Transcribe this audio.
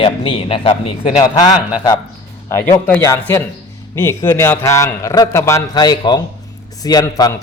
บนี้นะครับ นี่คือแนวทางนะครับยกตัวอย่างเช่น นี่คือแนวทางรัฐบาลไทยของเซียนฝั่ง